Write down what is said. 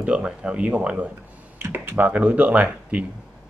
Tượng này theo ý của mọi người. Và cái đối tượng này thì